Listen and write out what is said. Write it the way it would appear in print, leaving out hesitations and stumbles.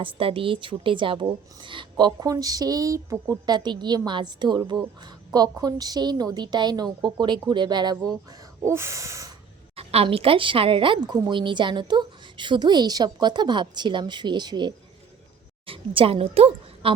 রাস্তা দিয়ে ছুটে যাব, কখন সেই পুকুরটাতে গিয়ে মাছ ধরবো, কখন সেই নদীটায় নৌকো করে ঘুরে বেড়াবো। উফ, আমি কাল সারা রাত ঘুমোইনি জানো তো, শুধু এই সব কথা ভাবছিলাম শুয়ে শুয়ে। জানো তো।